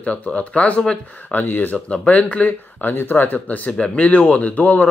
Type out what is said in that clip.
Отказывать, они ездят на Бентли, они тратят на себя миллионы долларов.